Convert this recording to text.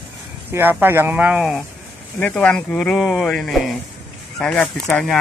Siapa yang mau? Ini tuan guru ini. Saya bisanya.